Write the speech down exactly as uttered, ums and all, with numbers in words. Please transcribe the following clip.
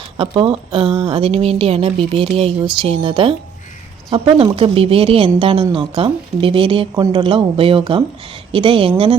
അപ്പോൾ അതിനു വേണ്ടിയാണ് ബിവേറിയ യൂസ് ചെയ്യുന്നത്. അപ്പോൾ നമുക്ക് ബിവേറിയ എന്താണെന്ന് നോക്കാം. ബിവേറിയ കൊണ്ടുള്ള ഉപയോഗം, ഇത് എങ്ങനെ.